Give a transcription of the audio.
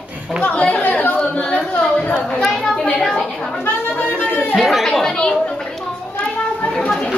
Mũ đấy của.